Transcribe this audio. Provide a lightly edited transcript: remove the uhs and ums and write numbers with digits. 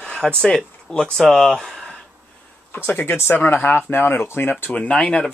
I'd say it looks like a good 7.5 now, and it'll clean up to a 9 out of